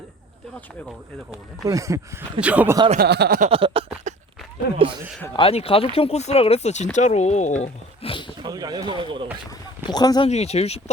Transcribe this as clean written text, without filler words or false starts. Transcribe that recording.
때마침 애가 오네. 그래, 저 봐라. 아니, 가족형 코스라 그랬어, 진짜로. 가족이 아니어서 그런 거다. 북한산 중에 제일 쉽다.